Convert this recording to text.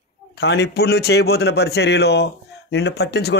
కానీ ఇప్పుడు నువ్వు చేయబోతున్న పరిచర్యలో నిన్ను పట్టించుకో.